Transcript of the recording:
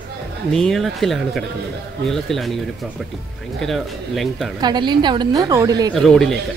നീളത്തിലാണ് കിടക്കുന്നത്. നീളത്തിലാണ് ഈ ഒരു പ്രോപ്പർട്ടി. ഭയങ്കര ലെങ്താണ്. കടലിന്റെ അവിടുന്ന് റോഡിലേക്ക്. റോഡിലേക്ക്.